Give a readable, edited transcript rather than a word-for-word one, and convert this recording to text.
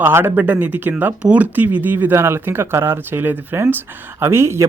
ఆడబిడ్డ నిధి కింద పూర్తి విధి విధానాలు ఇంకా ఖరారు చేయలేదు ఫ్రెండ్స్. అవి.